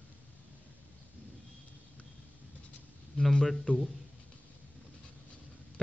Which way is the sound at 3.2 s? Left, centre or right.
Centre.